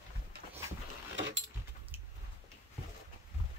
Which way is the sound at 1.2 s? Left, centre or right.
Right.